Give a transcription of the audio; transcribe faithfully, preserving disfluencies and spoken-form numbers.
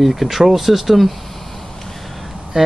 The control system.